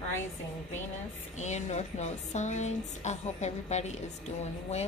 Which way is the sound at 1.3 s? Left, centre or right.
Left.